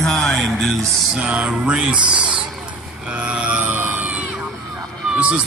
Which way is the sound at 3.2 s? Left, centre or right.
Centre.